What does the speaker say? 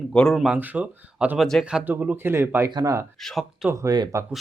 গরুর মাংস অথবা যে খাদ্যগুলো খেলে পায়খানা শক্ত হয়ে বা।